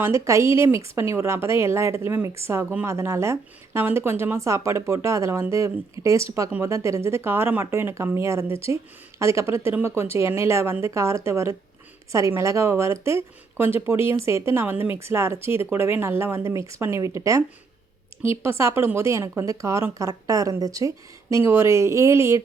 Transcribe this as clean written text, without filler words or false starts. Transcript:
வந்து கையிலே மிக்ஸ் பண்ணி விட்றேன். அப்போ தான் எல்லா இடத்துலையுமே மிக்ஸ் ஆகும். அதனால் நான் வந்து கொஞ்சமாக சாப்பாடு போட்டு அதில் வந்து டேஸ்ட் பார்க்கும்போது தான் தெரிஞ்சது காரம் மட்டும் எனக்கு கம்மியாக இருந்துச்சு. அதுக்கப்புறம் திரும்ப கொஞ்சம் எண்ணெயில் வந்து காரத்தை மிளகாவை வறுத்து கொஞ்சம் பொடியும் சேர்த்து நான் வந்து மிக்ஸில் அரைச்சி இது கூடவே நல்லா வந்து மிக்ஸ் பண்ணி விட்டுட்டேன். இப்போ சாப்பிடும்போது எனக்கு வந்து காரம் கரெக்டாக இருந்துச்சு. நீங்கள் ஒரு 7-8.